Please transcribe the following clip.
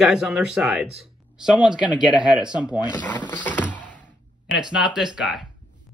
Guys on their sides. Someone's gonna get ahead at some point. And it's not this guy.